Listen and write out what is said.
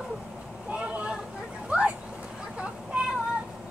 What?